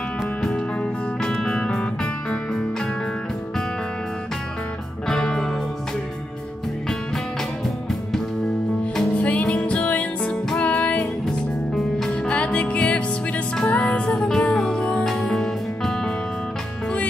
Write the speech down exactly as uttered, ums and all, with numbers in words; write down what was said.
Feigning joy and surprise at the gifts we despise of a mild wine. We